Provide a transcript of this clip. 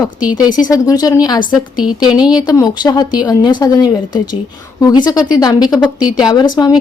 भक्ती तैसी सद्गुरुचरणी आसक्ती, तेणे येत मोक्ष हाती, अन्य साधने व्यर्थची. उगीच करती दांभिक भक्ती, त्यावर स्वामी.